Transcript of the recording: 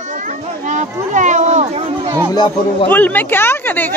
पुल है वो। पुल में क्या करेगा?